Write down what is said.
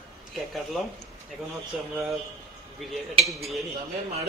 Cake কাটলাম, এখন হচ্ছে আমরা বিরিয়ানি, এটা কি বিরিয়ানি?